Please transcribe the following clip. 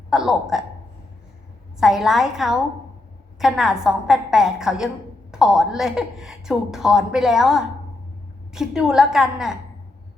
ตลกอะ ใส่ร้ายเขา ขนาด288เขายังถอนเลย ถูกถอนไปแล้วอะ คิดดูแล้วกันน่ะ